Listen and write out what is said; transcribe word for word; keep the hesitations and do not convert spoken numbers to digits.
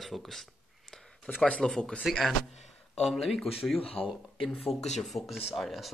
Focused. So it's quite slow focusing, and um, let me go show you how in focus your focuses are. Yeah. So.